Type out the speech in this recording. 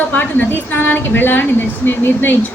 పాటు నదీ స్నానానికి వెళ్ళాలని నిర్ణయించుకుంది.